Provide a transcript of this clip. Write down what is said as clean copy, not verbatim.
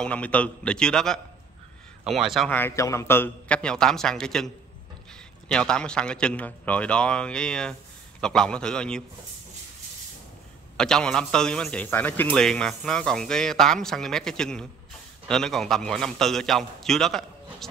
54 để chứa đất á. Ở ngoài 62, trong 54, cách nhau 8 cm cái chân. Cách nhau 8 cm cái chân thôi. Rồi đo cái lọc lòng nó thử bao nhiêu. Ở trong là 54 nha mấy anh chị, tại nó chân liền mà, nó còn cái 8 cm cái chân nữa. Nên nó còn tầm khoảng 54 ở trong, chứa đất á.